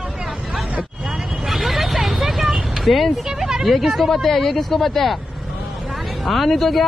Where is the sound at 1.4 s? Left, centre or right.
Centre.